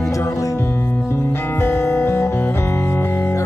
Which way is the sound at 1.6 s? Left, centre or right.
Left.